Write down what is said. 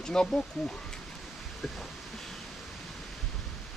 Na boku.